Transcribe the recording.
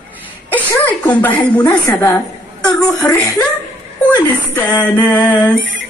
إيش رأيكم بهالمناسبة نروح رحلة ونستانس؟